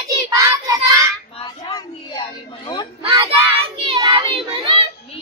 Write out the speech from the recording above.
पात्रता माझ्या अंगी यावी म्हणून. माझ्या अंगी यावी म्हणून. मी.